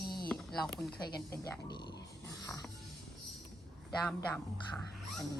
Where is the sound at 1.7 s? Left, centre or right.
Centre.